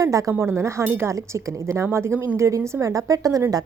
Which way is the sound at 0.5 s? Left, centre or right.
Right.